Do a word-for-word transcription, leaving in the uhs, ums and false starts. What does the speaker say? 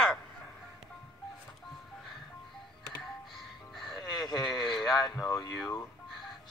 Hey, I know you.